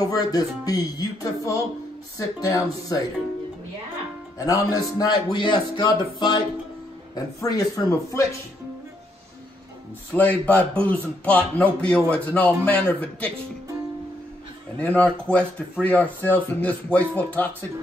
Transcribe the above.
Over this beautiful sit-down Seder. Yeah. And on this night we ask God to fight and free us from affliction, enslaved by booze and pot and opioids and all manner of addiction. And in our quest to free ourselves from this wasteful, toxic